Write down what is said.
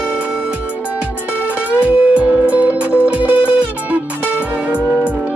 (no speech)